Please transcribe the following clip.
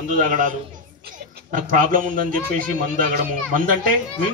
మందు తాగడాలు, నాకు ప్రాబ్లం ఉందని చెప్పేసి మందు తాగడము. మందు అంటే మీన్స్.